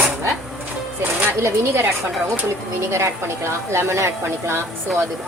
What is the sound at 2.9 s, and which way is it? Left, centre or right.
Speech, right.